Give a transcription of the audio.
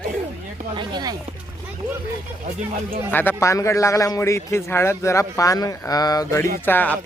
आता पानगड लागल्यामुळे इथली झाडं जरा पान गडीचा.